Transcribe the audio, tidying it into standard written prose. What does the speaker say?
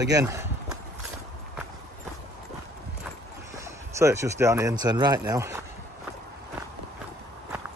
Again. So it's just down here and turn right now.